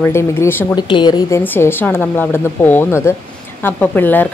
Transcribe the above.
നമ്മളുടെ ഇമിഗ്രേഷൻ കൂടി ക്ലിയർ ചെയ്തതിന് ശേഷമാണ് നമ്മൾ അവിടെ നിന്ന് പോകുന്നത്. അപ്പോൾ പിള്ളേർക്ക്.